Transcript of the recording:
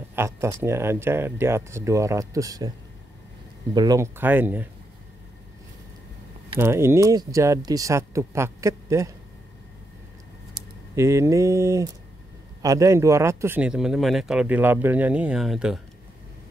Atasnya aja di atas 200 ya. Belum kain ya. Nah, ini jadi satu paket ya. Ini ada yang 200 nih teman-teman ya, kalau di labelnya nih ya itu.